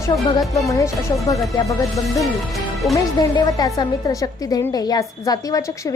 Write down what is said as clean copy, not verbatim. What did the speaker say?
अशोक भगत व महेश अशोक भगत या भगत बंधूंनी उमेश धेंडे व त्याचा मित्र शक्ती धेंडे यास जातीवाचक शिवी.